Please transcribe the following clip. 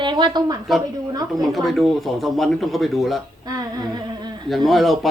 ดงว่าต้องหมั่นเข้าไปดูเนาะ ต้องหมั่นเข้าไปดู2-3 วันนี้ต้องเข้าไปดูละ อย่างน้อยเราไป